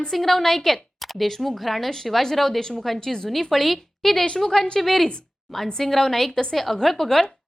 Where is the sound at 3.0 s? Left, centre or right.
Centre.